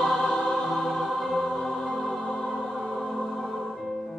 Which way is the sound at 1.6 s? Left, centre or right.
Centre.